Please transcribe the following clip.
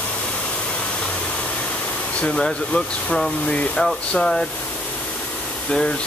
Sim as it looks from the outside. There's